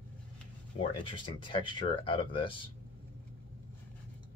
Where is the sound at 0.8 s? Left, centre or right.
Centre.